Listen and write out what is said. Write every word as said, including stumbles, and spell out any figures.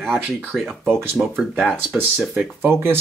Actually create a focus mode for that specific focus.